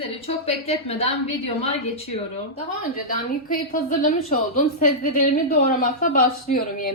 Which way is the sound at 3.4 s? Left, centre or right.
Left.